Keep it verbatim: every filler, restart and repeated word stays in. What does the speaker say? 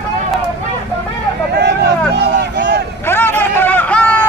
¡Queremos trabajar!